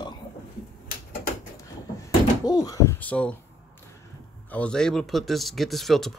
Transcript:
Ooh, so I was able to get this filter.